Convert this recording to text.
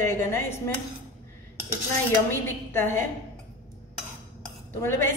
जाएगा ना इसमें, इतना यमी दिखता है। तो मतलब।